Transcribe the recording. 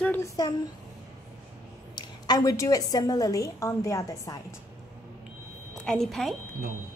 Through the thumb. And we do it similarly on the other side. Any pain? No.